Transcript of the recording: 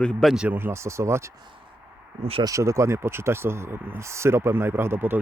Będzie można stosować. Muszę jeszcze dokładnie poczytać to z syropem najprawdopodobniej.